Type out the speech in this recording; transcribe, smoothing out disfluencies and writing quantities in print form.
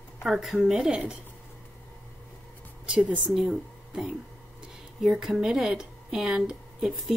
are committed to this new thing. You're committed, and it feels